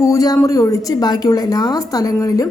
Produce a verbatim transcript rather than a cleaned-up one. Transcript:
പൂജാമുറി ഒഴിച്ച് ബാക്കിയുള്ള എല്ലാ സ്ഥലങ്ങളിലും.